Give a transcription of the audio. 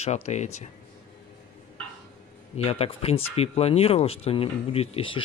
Шаты эти. Я так, в принципе, и планировал, что будет, если